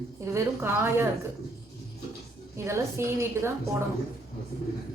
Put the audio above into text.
இது வெறும் காயாக இருக்குது. இதெல்லாம் சீவிட்டு தான் போடணும்.